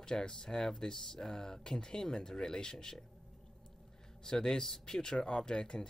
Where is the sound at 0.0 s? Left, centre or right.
Centre.